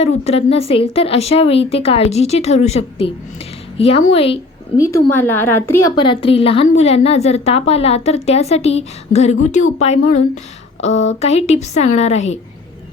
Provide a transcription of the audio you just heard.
उतरत नसेल तर अशा वेळी ते काळजीचे ठरू शकते. यामुळे मी तुम्हाला रात्री अपरात्री लहान मुलांना जर ताप आला तर त्यासाठी घरगुती उपाय म्हणून काही टिप्स सांगणार आहे.